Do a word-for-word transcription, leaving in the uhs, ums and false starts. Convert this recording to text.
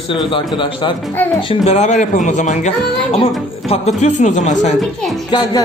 Gösteriyoruz arkadaşlar. Evet. Şimdi beraber yapalım o zaman, gel. Ama patlatıyorsun o zaman sen. Gel gel.